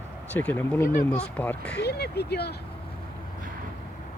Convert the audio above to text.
Çekelim bulunduğumuz park. Değil mi video?